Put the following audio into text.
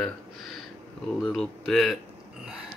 A little bit.